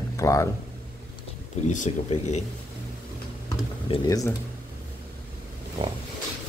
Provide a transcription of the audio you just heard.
Claro. Por isso é que eu peguei. Beleza? Ó.